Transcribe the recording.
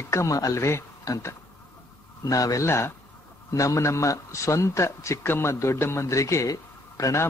ಚಿಕ್ಕಮ್ಮ ಅಲ್ವೇ ಅಂತ. ನಾವೆಲ್ಲ ನಮ್ಮ ನಮ್ಮ ಸ್ವಂತ ಚಿಕ್ಕಮ್ಮ ದೊಡ್ಡಮ್ಮಂದ್ರಿಗೆ ಪ್ರಣಾಮ.